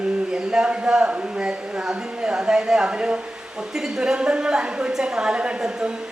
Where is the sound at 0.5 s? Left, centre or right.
Right.